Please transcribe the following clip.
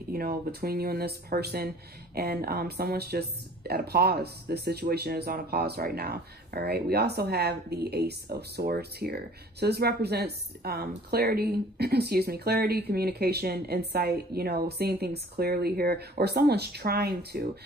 You know, between you and this person, and someone's just at a pause. This situation is on a pause right now. All right. We also have the Ace of Swords here. So this represents clarity, excuse me, clarity, communication, insight, you know, seeing things clearly here, or someone's trying to.